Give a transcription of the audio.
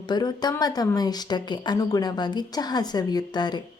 ಒಬ್ಬರು ತಮ್ಮ ತಮ್ಮ ಇಷ್ಟಕ್ಕೆ ಅನುಗುಣವಾಗಿ ಚಹಾ ಸವಿಯುತ್ತಾರೆ.